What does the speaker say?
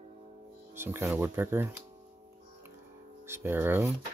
Some kind of woodpecker. Sparrow.